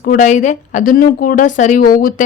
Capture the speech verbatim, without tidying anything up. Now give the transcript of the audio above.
ಕೂಡ ಇದೆ, ಅದನ್ನು ಕೂಡ ಸರಿ ಹೋಗುತ್ತೆ.